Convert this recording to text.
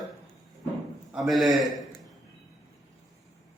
ಆಮೇಲೆ.